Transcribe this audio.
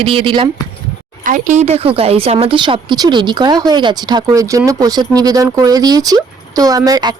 দিয়ে দিলাম। আর এই দেখো গাইস, আমাদের সব কিছু রেডি করা হয়ে গেছে। ঠাকুরের জন্য প্রসাদ নিবেদন করে দিয়েছি। তো আমার এক।